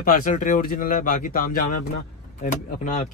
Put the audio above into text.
Parcel tray original है, बाकी ताम जाम है अपना।